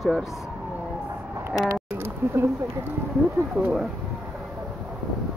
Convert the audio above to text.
Yes. And beautiful.